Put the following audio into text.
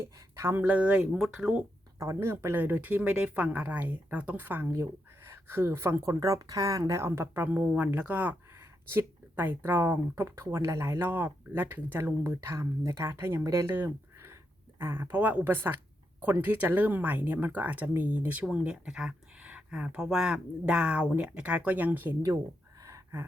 ทำเลยมุทะลุต่อเนื่องไปเลยโดยที่ไม่ได้ฟังอะไร เราต้องฟังอยู่ คือฟังคนรอบข้างได้เอามาประมวล แล้วก็คิดไตร่ตรองทบทวนหลาย ๆ รอบ และถึงจะลงมือทำนะคะ ถ้ายังไม่ได้เริ่ม เพราะว่าอุปสรรคคนที่จะเริ่มใหม่เนี่ยมันก็อาจจะมีในช่วงเนี้ยนะคะ เพราะว่าดาวเนี่ยนะคะก็ยังเห็นอยู่